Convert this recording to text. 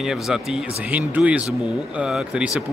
Vzatý z hinduismu, který se